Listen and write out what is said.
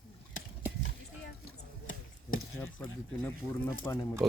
अशा पद्धतीनं पूर्ण पाण्यामध्ये.